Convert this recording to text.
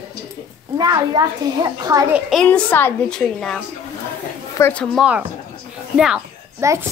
Now you have to hide it inside the tree now for tomorrow. Now, let's.